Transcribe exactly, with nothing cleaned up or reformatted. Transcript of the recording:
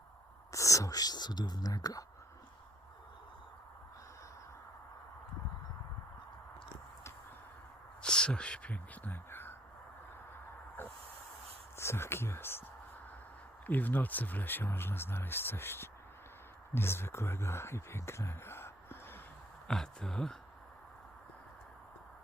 Coś cudownego. Coś pięknego. Tak jest. I w nocy w lesie można znaleźć coś niezwykłego i pięknego. A to?